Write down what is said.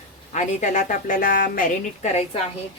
आणि त्याला आता आपल्याला मॅरिनेट करायचं आहे.